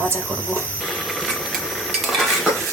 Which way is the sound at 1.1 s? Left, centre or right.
Centre.